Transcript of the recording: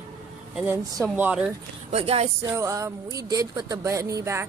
And then some water. But guys, so we did put the bunny back.